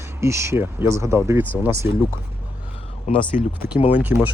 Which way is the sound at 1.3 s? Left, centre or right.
Right.